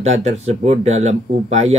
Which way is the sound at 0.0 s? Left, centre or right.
Right.